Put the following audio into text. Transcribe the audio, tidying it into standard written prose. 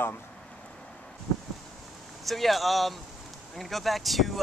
So yeah, I'm gonna go back to